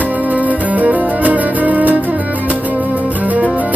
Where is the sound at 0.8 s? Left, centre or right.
Right.